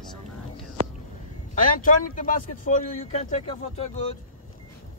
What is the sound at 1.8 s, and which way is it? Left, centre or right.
Speech, left.